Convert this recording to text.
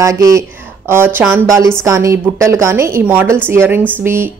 అలాగే చాంద్ బాలీస్ కానీ బుట్టలు కానీ ఈ మోడల్స్ ఇయర్ రింగ్స్వి.